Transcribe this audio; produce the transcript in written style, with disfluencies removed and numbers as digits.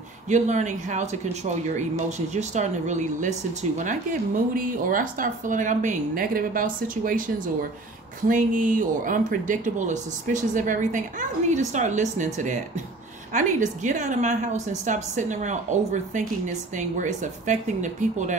You're learning how to control your emotions. You're starting to really listen to when I get moody or I start feeling like I'm being negative about situations or clingy or unpredictable or suspicious of everything. I need to start listening to that. I need to get out of my house and stop sitting around overthinking this thing where it's affecting the people that